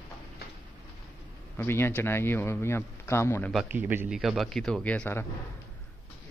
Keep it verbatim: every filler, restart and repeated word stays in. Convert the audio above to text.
अभी यहाँ चढ़ाई, यहाँ काम होने बाकी है बिजली का, बाकी तो हो गया सारा।